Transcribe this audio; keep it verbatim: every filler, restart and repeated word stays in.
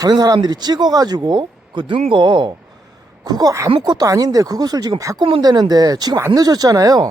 다른 사람들이 찍어가지고 그 넣은 거, 그거 아무것도 아닌데 그것을 지금 바꾸면 되는데 지금 안 늦었잖아요.